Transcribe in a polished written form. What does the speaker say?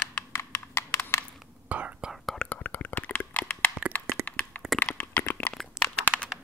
Car, car, car, car, car, car.